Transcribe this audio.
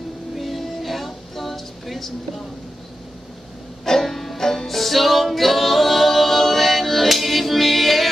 Rent out those prison bars. So go and leave me.